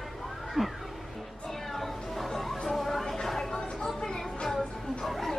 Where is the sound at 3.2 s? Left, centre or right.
Centre.